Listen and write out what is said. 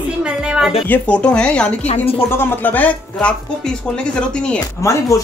मिलने वाली। ये फोटो है, यानी कि इन फोटो का मतलब है ग्राहक को पीस खोलने की जरूरत ही नहीं है। हमारी।